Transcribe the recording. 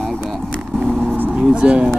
I bet. He's